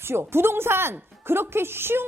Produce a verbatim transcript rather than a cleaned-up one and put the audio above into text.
부동산 그렇게 쉬운.